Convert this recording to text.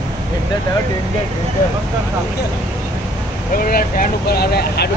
Danger danger. Stand ઉપર.